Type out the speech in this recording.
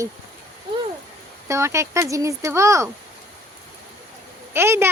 তোমাকে একটা জিনিস দেবো, এই।